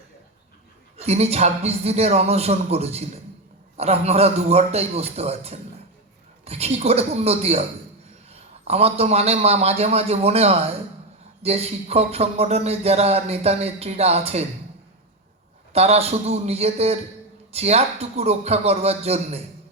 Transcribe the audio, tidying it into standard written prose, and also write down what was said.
তিনি 26 দিনের অনশন করেছিলেন, আর আপনারা 2 ঘন্টাই বসতে পারছেন না, তা কী করে উন্নতি হবে? আমার তো মাঝে মাঝে মনে হয় যে শিক্ষক সংগঠনের যারা নেতা নেত্রীরা আছেন তারা শুধু নিজেদের চেয়ারটুকু রক্ষা করবার জন্যে।